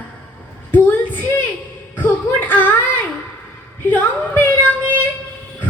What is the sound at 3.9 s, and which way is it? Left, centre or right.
Speech, left.